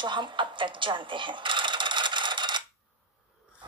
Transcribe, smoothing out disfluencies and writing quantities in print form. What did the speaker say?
जो हम अब तक जानते हैं।